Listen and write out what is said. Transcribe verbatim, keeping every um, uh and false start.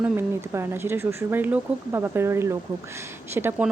মেনে নিতে পারে না, সেটা শ্বশুরবাড়ির লোক হোক বা বাপের বাড়ির লোক হোক, সেটা কোনো।